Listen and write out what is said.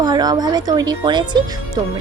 ঘরোয়াভাবে তৈরি করেছি। তোমরা।